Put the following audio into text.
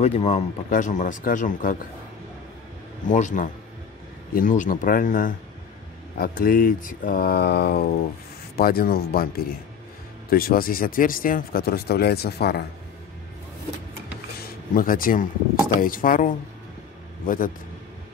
Сегодня мы вам покажем, расскажем, как можно и нужно правильно оклеить впадину в бампере. То есть у вас есть отверстие, в которое вставляется фара. Мы хотим вставить фару в этот